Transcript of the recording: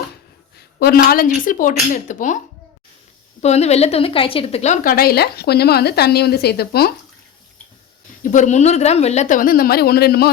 ஒரு 4-5 விசில் போட்டுருந்து எடுத்துப்போம். இப்போ வந்து வெல்லத்தை வந்து காய்ச்சி எடுத்துக்கலாம். ஒரு கடாயில் கொஞ்சமாக வந்து தண்ணி வந்து சேர்த்துப்போம். இப்போ ஒரு 300 கிராம் வெல்லத்தை வந்து இந்த மாதிரி 1 2 .